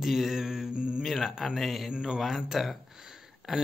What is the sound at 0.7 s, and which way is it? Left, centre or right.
Speech, right.